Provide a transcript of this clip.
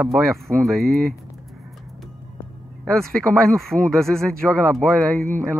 Boia funda aí. Elas ficam mais no fundo, às vezes a gente joga na boia aí ela.